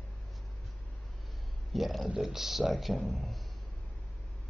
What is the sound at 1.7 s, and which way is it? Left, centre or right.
Speech, centre.